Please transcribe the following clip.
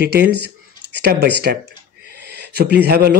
Details step by step. So please have a look.